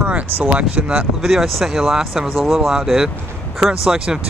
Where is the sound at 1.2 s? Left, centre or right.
Centre.